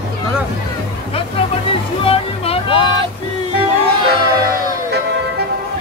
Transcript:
Chhatrapati Shivaji Maharaj की.